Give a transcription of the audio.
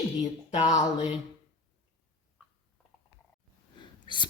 Вітали. З